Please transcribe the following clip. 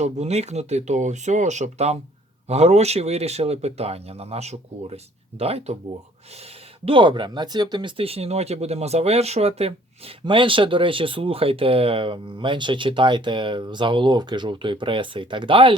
Уникнути того всього, щоб там гроші вирішили питання на нашу користь. Дай то Бог. Добре, на цій оптимістичній ноті будемо завершувати. Менше, до речі, слухайте, менше читайте заголовки жовтої преси і так далі.